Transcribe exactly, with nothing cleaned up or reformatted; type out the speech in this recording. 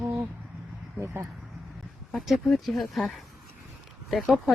นี่ค่ะ วัชพืชเยอะค่ะ แต่ก็พอ